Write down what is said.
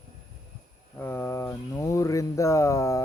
100ರಿಂದ.